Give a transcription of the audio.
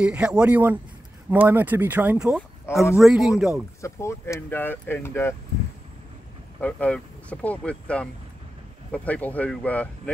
What do you want Mymah to be trained for? A reading dog. Support and support with for people who